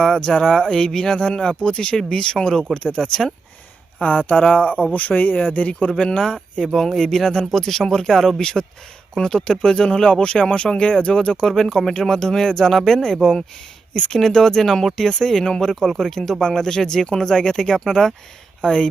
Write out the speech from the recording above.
যারা এই বিনা ধান 25-এর বীজ সংগ্রহ করতে চাচ্ছেন তারা অবশ্যই দেরি করবেন না এবং এই বিনা ধান 25 সম্পর্কে আরও বিশদ কোনো তথ্যের প্রয়োজন হলে অবশ্যই আমার সঙ্গে যোগাযোগ করবেন, কমেন্টের মাধ্যমে জানাবেন এবং স্ক্রিনে দেওয়া যে নম্বরটি আছে এই নম্বরে কল করে কিন্তু বাংলাদেশের যে কোনো জায়গা থেকে আপনারা এই।